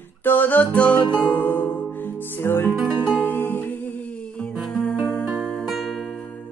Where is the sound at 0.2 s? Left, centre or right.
Left.